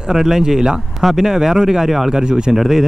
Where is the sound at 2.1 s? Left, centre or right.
Right.